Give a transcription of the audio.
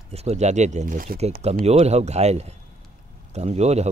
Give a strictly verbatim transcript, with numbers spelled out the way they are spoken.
इसको ज़्यादा देंगे क्योंकि कमज़ोर है, घायल है, कमज़ोर है।